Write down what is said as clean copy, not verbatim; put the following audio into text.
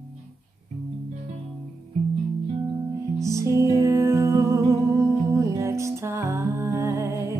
See you next time.